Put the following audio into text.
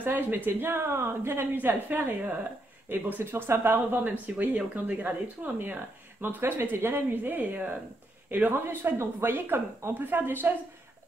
Ça, je m'étais bien, bien amusée à le faire et bon, c'est toujours sympa à revoir, même si vous voyez, il n'y a aucun dégradé et tout, hein, mais en tout cas, je m'étais bien amusée et le rendu est chouette. Donc, vous voyez comme on peut faire des choses.